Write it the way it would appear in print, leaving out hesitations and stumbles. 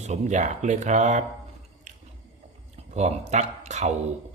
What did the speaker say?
สมอยากเลยครับ พร้อมตักเข่า